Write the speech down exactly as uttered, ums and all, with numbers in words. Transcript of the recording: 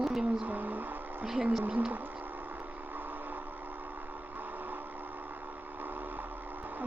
Wam zwolnił, ale ja nie chcę lądować.